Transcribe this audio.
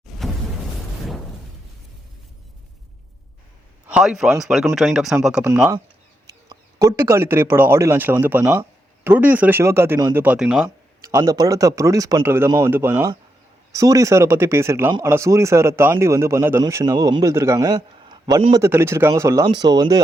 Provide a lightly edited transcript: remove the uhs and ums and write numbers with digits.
Hi friends, welcome to training tops. பார்க்க போனால் கொட்டுக்காளி திரைப்படம் ஆடியோ லான்ச்சில் வந்து பார்த்தா ப்ரொடியூசர் சிவகார்த்திகேயன் வந்து பார்த்தீங்கன்னா அந்த படத்தை ப்ரொடியூஸ் பண்ணுற விதமாக வந்து பார்த்தா சூரி சாரை பற்றி பேசியிருக்கலாம். ஆனால் சூரி சாரை தாண்டி வந்து பார்த்தா தனுஷ் அண்ணாவை வம்பு இழுத்துருக்காங்க, வன்மத்தை தெளிச்சிருக்காங்க சொல்லலாம். ஸோ வந்து